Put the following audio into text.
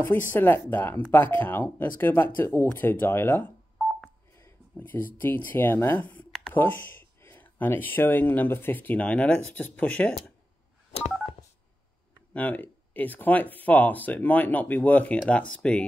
If we select that and back out, let's go back to auto dialer, which is DTMF, push, and it's showing number 59. Now let's just push it. Now it's quite fast, so it might not be working at that speed.